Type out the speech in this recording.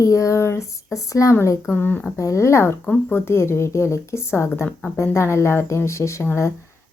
Dears, അസ്സലാമു അലൈക്കും. അപ്പോൾ എല്ലാവർക്കും പുതിയൊരു വീഡിയോയിലേക്ക് സ്വാഗതം. അപ്പോൾ എന്താണ് എല്ലാവരുടെയും വിശേഷങ്ങൾ?